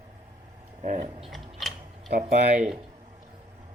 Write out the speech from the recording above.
ต่อไป